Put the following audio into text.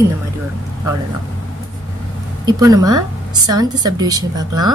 இந்த மாதிரி வரும். அவ்வளோதான். இப்போ நம்ம செவன்த் சப்டிவிஷன் பார்க்கலாம்.